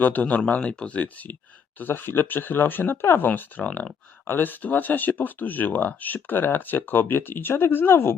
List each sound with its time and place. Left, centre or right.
0.0 s speech: left
3.2 s speech: left